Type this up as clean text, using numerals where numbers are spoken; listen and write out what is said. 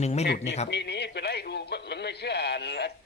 หนึ่งไม่หลุดเนี่ยครับ ปีนี้ไปไล่ดูมันไม่เชื่ออัน